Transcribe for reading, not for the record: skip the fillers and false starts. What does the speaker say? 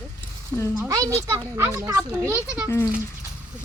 आई, मी का असं कापून घ्यायचं का? हम्म.